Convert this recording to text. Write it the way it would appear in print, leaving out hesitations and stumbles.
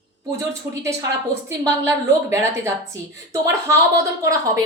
পুজোর ছুটিতে সারা পশ্চিম বাংলার লোক বেড়াতে যাচ্ছে, তোমার হাওয়া বদল করা হবে।